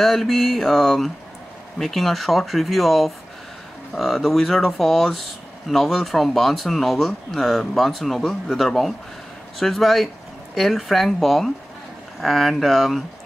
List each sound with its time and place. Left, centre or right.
0.0 s speech: centre